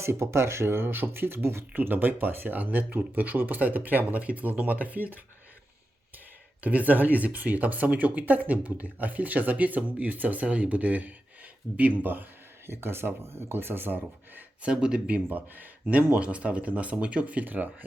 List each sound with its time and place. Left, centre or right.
0.0 s speech: right
6.6 s speech: right
12.6 s speech: right
14.7 s speech: centre